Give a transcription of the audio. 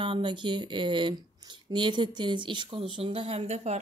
Andaki niyet ettiğiniz iş konusunda hem de farklı.